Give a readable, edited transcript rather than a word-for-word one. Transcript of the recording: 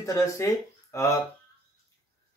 तरह से।